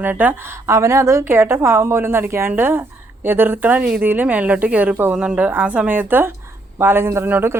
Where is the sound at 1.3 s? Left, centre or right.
Right.